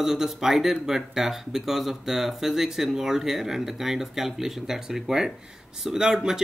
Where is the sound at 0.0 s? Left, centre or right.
Centre.